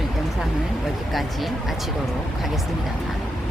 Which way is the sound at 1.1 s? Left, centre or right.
Centre.